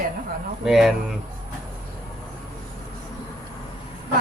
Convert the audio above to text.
เนาะค่ะเนาะ แม่น